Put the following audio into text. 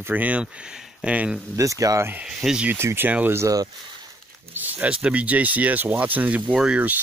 For him. And this guy, his YouTube channel is SWJCS Watson's Warriors.